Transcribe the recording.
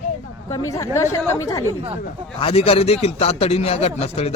दहशत कमी झालेली. अधिकारी देखील तातडीने या घटनास्थळी.